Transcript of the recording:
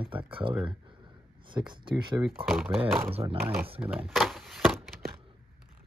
Like that color. 62 Chevy Corvette. Those are nice. Look at that.